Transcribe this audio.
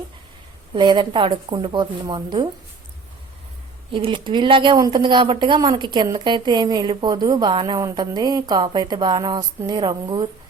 లేదంటే అడుక్కుండిపోతుంది మందు. ఇది లిక్విడ్ లాగే ఉంటుంది కాబట్టిగా మనకి కిందకైతే ఏమి వెళ్ళిపోదు, బాగానే ఉంటుంది. కాపు అయితే బాగానే వస్తుంది, రంగు.